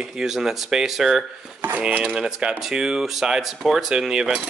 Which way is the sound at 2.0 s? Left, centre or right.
Centre.